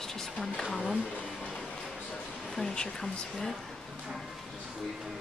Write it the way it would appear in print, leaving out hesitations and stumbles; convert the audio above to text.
Just one column. Furniture comes with.